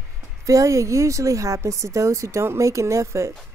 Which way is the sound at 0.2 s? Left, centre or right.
Right.